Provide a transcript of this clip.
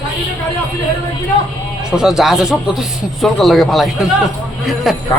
শশা যা আছে সব তো চলকার লগে ফালাই।